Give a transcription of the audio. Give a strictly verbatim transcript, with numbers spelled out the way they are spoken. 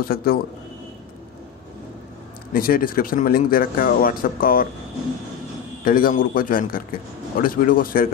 सकते हो। नीचे डिस्क्रिप्शन में लिंक दे रखा है व्हाट्सएप का और टेलीग्राम ग्रुप का ज्वाइन करके, और इस वीडियो को शेयर।